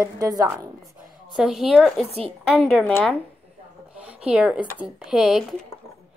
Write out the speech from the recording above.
Designs. So here is the Enderman. Here is the pig.